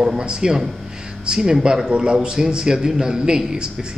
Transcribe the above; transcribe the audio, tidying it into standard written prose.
Formación. Sin embargo, la ausencia de una ley específica.